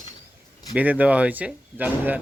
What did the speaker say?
বেঁধে দেওয়া হয়েছে, যাতে।